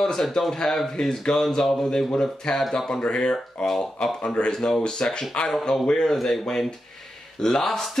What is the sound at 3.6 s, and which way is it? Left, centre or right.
Speech, centre.